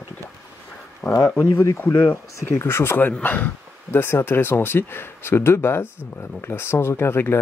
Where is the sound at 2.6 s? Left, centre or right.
Left.